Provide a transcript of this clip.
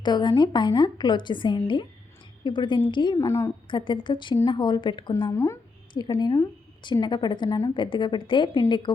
కానీ పైన క్లోజ్ చేసేయండి. ఇప్పుడు దీనికి మనం కత్తెరతో చిన్న హోల్ పెట్టుకుందాము. ఇక్కడ నేను చిన్నగా పెడుతున్నాను, పెద్దగా పెడితే పిండి ఎక్కువ.